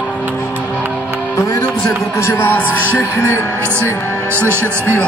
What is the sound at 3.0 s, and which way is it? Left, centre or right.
Speech, left.